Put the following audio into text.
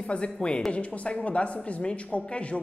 Fazer com ele? A gente consegue rodar simplesmente qualquer jogo.